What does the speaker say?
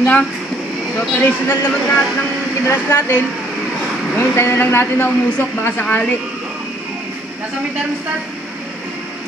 Na. So operational naman lahat ng kinras natin. Ngayon tayo na lang natin na umusok baka sakali. Nasa may thermostat.